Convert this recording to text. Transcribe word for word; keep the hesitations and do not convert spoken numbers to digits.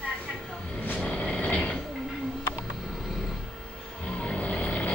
(no speech)